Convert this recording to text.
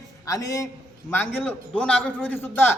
आणि मागील 2 ऑगस्ट रोजी सुद्धा.